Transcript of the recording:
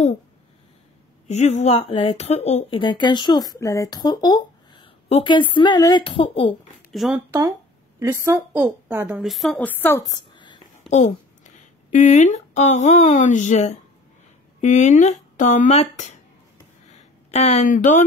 O. Je vois la lettre O. إذا كنشوف la lettre O وكنسمع la lettre O. J'entends le son O, pardon, le son O, الصوت O. Une orange, une tomate, un.